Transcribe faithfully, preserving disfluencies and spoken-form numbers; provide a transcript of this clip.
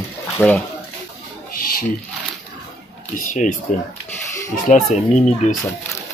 Voilà. Chi. Ici, Et cela, c'est Mimi deux cents.